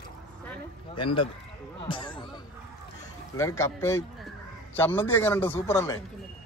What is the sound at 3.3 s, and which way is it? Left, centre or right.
Speech, centre.